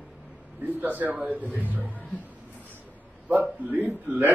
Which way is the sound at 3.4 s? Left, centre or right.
Right.